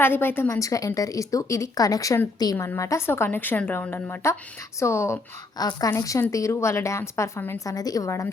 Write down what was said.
ప్రదీప్ అయితే మంచిగా ఎంటర్ ఇస్తూ ఇది కనెక్షన్ థీమ్ అనమాట. So connection round అనమాట. సో కనెక్షన్ తీరు వాళ్ళ డ్యాన్స్ పర్ఫార్మెన్స్ అనేది ఇవ్వడం.